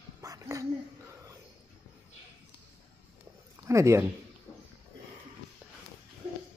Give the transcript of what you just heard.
Mana Dian?